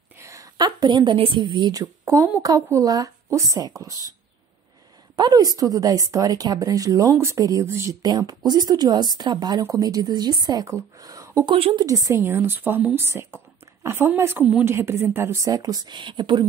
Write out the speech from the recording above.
Aprenda nesse vídeo como calcular os séculos. Para o estudo da história, que abrange longos períodos de tempo, os estudiosos trabalham com medidas de século. O conjunto de 100 anos forma um século. A forma mais comum de representar os séculos é por